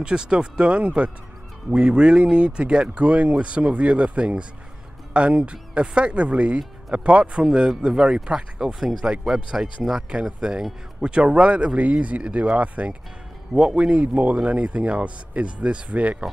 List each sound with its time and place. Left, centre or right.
0.0 s speech: centre